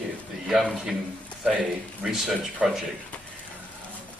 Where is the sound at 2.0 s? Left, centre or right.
Centre.